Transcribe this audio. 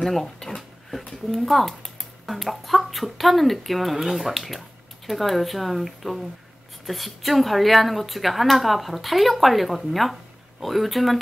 있는 것 같아요. 뭔가 막 확 좋다는 느낌은 없는 것 같아요. 제가 요즘 또 진짜 집중 관리하는 것 중에 하나가 바로 탄력 관리거든요. 요즘은.